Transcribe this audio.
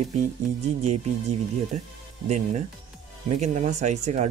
JPEG JPG විදිහට දෙන්න. මේකෙන් තමයි සයිස් එක.